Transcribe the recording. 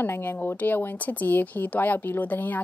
နိုင်ငံကို တရားဝင်ချစ်ကြည်ရေးခရီးသွားရောက်ပြီလို့ သတင်းရ